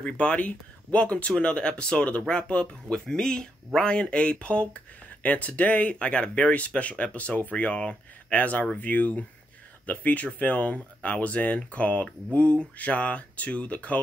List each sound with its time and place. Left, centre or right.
0.0 s speech: left
8.4 s speech: left